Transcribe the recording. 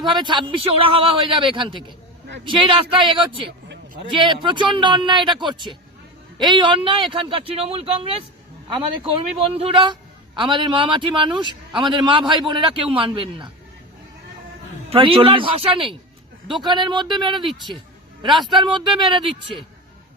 ভাবে 26-এ ওরা হাওয়া হয়ে যাবে এখান থেকে। সেই রাস্তায় এগোচ্ছে, যে প্রচন্ড অন্যায় এটা করছে। এই অন্যায় এখানকার তৃণমূল কংগ্রেস, আমাদের কর্মী বন্ধুরা, আমাদের মা মাটি মানুষ, আমাদের মা ভাই বোনেরা কেউ মানবেন না। নিন্দার প্রায় 40 ভাষা নেই। দোকানের মধ্যে মেরে দিচ্ছে, রাস্তার মধ্যে মেরে দিচ্ছে।